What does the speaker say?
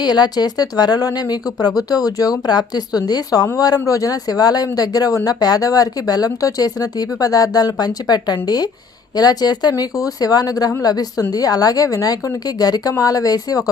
ఇలా చేస్తే త్వరలోనే మీకు ప్రభుత్వ ఉద్యోగం ప్రాప్తిస్తుంది. సోమవారం రోజున శివాలయం దగ్గర ఉన్న పేదవారికి బెల్లంతో చేసిన తీపి పదార్థాలను పంచిపెట్టండి. ఇలా చేస్తే మీకు శివానుగ్రహం లభిస్తుంది. అలాగే వినాయకునికి గరికమాల వేసి ఒక